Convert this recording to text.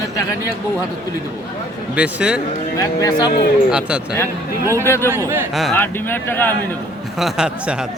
টাকা নিয়ে এক বউ হাতে তুলে দেবো। বেশে এক বেচাবো। আচ্ছা আচ্ছা। এক বউটে দেবো। হ্যাঁ। আর ডিমের টাকা আমি নেবো। আচ্ছা।